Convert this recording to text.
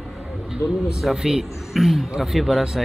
काफ़ी काफ़ी बड़ा साइज।